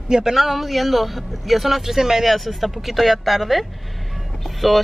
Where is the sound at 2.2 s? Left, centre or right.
Centre.